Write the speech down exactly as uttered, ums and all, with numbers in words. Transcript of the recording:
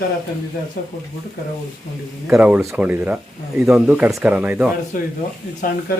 ಕರ ತಂದಿದ್ದೆ, ಹಸ ಕೊಟ್ಬಿಟ್ಟು ಕರ ಉಳಿಸ್ಕೊಂಡಿದ್ದೀನಿ. ಕರ ಉಳಿಸ್ಕೊಂಡಿದ್ದೀರಾ. ಇದೊಂದು ಕಡ್ಸ್ಕರನ ಇದು? ಕಡಸು ಇದು. ಇದು ಸಣ್ಣ ಕರ.